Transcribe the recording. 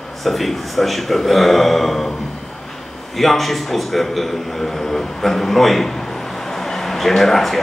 Să fie existat și pe vremea. Eu am și spus că pentru noi, generația